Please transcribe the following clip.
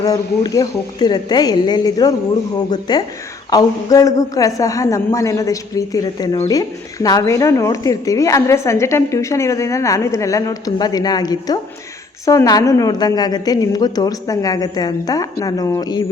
ಅವ್ರ ಗೂಡಿಗೆ ಹೋಗ್ತಿರುತ್ತೆ, ಎಲ್ಲೆಲ್ಲಿದ್ರೂ ಅವ್ರ ಗೂಡಿಗೆ ಹೋಗುತ್ತೆ. ಅವುಗಳಿಗೂ ಸಹ ನಮ್ಮ ಮನೆ ಅನ್ನೋದು ಎಷ್ಟು ಪ್ರೀತಿ ಇರುತ್ತೆ ನೋಡಿ. ನಾವೇನೋ ನೋಡ್ತಿರ್ತೀವಿ, ಅಂದರೆ ಸಂಜೆ ಟೈಮ್ ಟ್ಯೂಷನ್ ಇರೋದ್ರಿಂದ ನಾನು ಇದನ್ನೆಲ್ಲ ನೋಡಿ ತುಂಬ ದಿನ ಆಗಿತ್ತು. ಸೊ ನಾನು ನೋಡ್ದಂಗೆ ಆಗುತ್ತೆ, ನಿಮಗೂ ತೋರಿಸ್ದಂಗೆ ಆಗುತ್ತೆ ಅಂತ ನಾನು ಈ.